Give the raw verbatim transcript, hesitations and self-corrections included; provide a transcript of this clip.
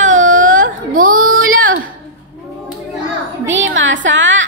Buluh. Dimasak.